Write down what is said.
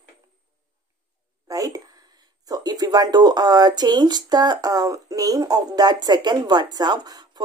Right? So if you want to change the name of that second WhatsApp,